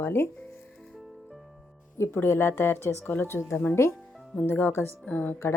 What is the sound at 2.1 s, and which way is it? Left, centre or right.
Speech, left.